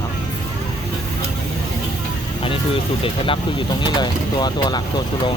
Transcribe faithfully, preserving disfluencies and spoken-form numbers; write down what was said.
อันนี้คือสูตรเด็ดเคล็ดลับคืออยู่ตรงนี้เลย ตัวตัวหลักตัวชูโรง